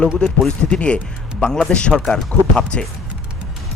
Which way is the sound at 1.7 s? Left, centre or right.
Left.